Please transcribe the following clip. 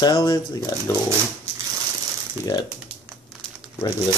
Salads, we got gold, we got regular.